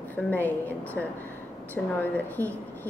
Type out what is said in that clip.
For me, and to know that he